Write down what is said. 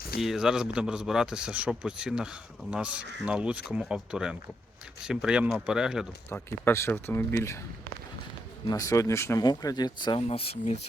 І зараз будемо розбиратися, що по цінах у нас на Луцькому авторинку. Всім приємного перегляду. Так, і перший автомобіль на сьогоднішньому огляді — це у нас.